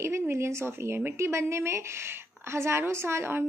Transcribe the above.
Even millions of year. मिट्टी बनने में हज़ारों साल और।